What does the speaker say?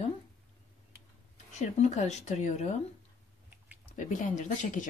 Şimdi bunu karıştırıyorum ve blenderda çekeceğim.